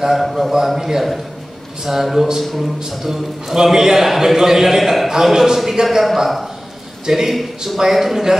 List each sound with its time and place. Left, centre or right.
0.2 s a man's voice: centre